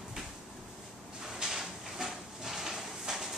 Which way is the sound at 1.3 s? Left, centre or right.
Centre.